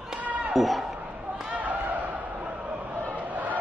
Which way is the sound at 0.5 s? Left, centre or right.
Centre.